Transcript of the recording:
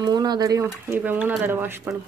மூணாவது தடையும் இப்போ மூணாவது தடவை வாஷ் பண்ணும்.